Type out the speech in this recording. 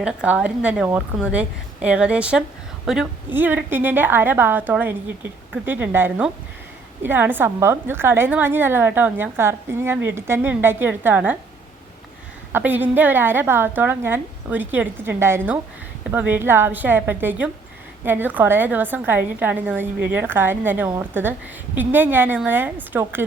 കാര്യം തന്നെ ഓർക്കുന്നത്. ഏകദേശം ഈ ഒരു ടിന്നിന്റെ അര ഭാഗത്തോളം എനിക്ക് കിട്ടിയിട്ടുണ്ടായിരുന്നു. ഇതാണ് സംഭവം. ഇത് കടയിൽ നിന്ന് വാങ്ങിയതല്ല കേട്ടോ, ഞാൻ കറക്റ്റ് ഞാൻ വീട്ടിൽ തന്നെ ഉണ്ടാക്കിയെടുത്താണ്. അപ്പോൾ ഇതിന്റെ ഒരു അര ഭാഗത്തോളം ഞാൻ ഒരുക്കിയെടുത്തിട്ടുണ്ടായിരുന്നു. ഇപ്പോൾ വീട്ടിൽ ആവശ്യമായപ്പോഴത്തേക്കും ഞാനിത് കുറേ ദിവസം കഴിഞ്ഞിട്ടാണ് ഞാൻ ഈ വീഡിയോയുടെ കാര്യം തന്നെ ഓർത്തത്. പിന്നെ ഞാനിങ്ങനെ സ്റ്റോക്ക്.